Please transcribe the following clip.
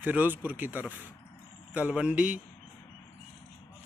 फिरोज़पुर की तरफ। तलवंडी।